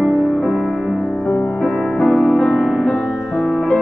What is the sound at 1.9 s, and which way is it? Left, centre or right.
Music, centre.